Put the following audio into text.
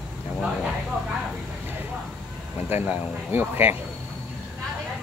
Chào mọi người, mình tên là Nguyễn Ngọc Khang.